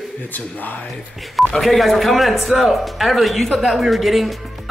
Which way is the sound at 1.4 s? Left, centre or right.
Centre.